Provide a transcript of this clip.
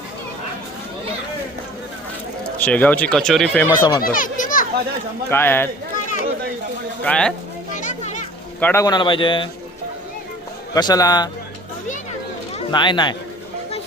शेगावची kachori famous आहे म्हणतात. काय आहेत? काय आहे? कडा कोणाला पाहिजे? कशाला? नाही नाही.